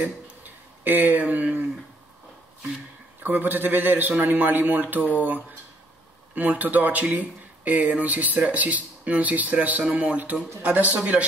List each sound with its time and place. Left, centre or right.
0.0 s speech: right
3.2 s a man's voice: right
6.3 s speech: right